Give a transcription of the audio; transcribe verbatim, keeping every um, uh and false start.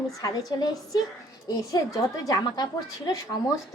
আমি ছাদে চলে এসেছি, এসে যত জামা কাপড় ছিল সমস্ত।